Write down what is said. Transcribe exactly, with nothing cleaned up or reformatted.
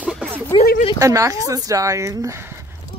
It's really, really cold. And Max is dying.